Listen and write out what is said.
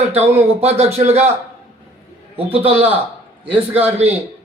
Town ఉపాధ్యక్షులుగా ఉప్పుతొల్ల యేసు గారిని.